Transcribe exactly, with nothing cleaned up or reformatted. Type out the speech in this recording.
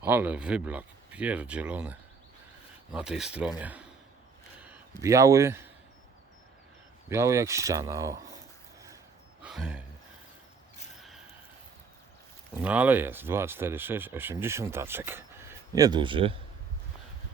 Ale wyblak pierdzielony na tej stronie. Biały, biały jak ściana, o. No ale jest, dwa, cztery, sześć, osiemdziesiąt taczek. Nieduży.